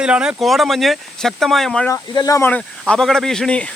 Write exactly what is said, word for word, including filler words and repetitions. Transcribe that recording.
ാണ് കോടമഞ്ഞ്, ശക്തമായ മഴ, ഇതെല്ലാമാണ് അപകട ഭീഷണി.